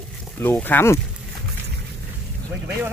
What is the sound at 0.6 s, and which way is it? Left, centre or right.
Speech, left.